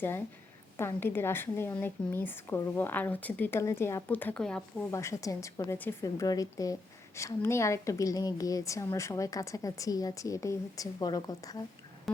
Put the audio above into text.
যায়। তো আন্টিদের আসলে অনেক মিস করব। আর হচ্ছে দুইতলায় যে আপু থাকে, ওই আপু বাসা চেঞ্জ করেছে ফেব্রুয়ারিতে, সামনেই আরেকটা বিল্ডিংয়ে গিয়েছে। আমরা সবাই কাছাকাছি আছি, এটাই হচ্ছে বড় কথা।